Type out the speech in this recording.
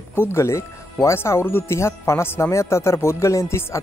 පුද්ගලයෙක්, වයස අවුරුදු 30ත් 59ත් අතර පුද්ගලයන් 38.